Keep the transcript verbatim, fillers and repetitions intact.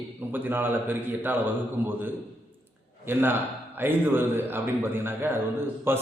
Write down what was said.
முப்பத்தி நாலால் பெருக்கி எட்டால் வகுக்கும் போது என்ன ஐந்து வருது அப்படின்னு பார்த்தீங்கன்னாக்கா அது வந்து பசு.